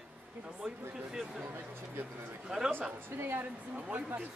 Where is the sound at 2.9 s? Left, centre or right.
Right.